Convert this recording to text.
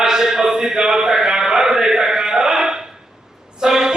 435 गावांचा कारभार द्यायचा, कारण. संपूर्ण.